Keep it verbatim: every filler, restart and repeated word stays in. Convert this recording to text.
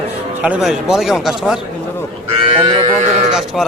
সাড়ে বাইশ। বলে কেমন কাস্টমার? পনেরো পর্যন্ত কিন্তু কাস্টমার।